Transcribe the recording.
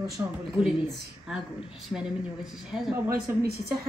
شنو نقول لك؟ قولي لي، ها قولي، حشمانه مني بغيتي شي حاجة؟ ما بغيت بنيتي حتى.